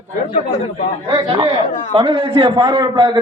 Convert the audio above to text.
தமிழ் தேசிய forward black.